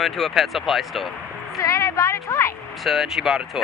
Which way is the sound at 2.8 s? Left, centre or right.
Centre.